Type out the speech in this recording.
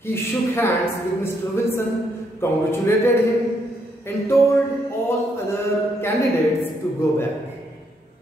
He shook hands with Mr. Wilson, congratulated him, and told all other candidates to go back.